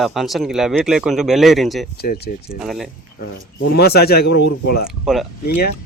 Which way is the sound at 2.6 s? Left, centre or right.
Centre.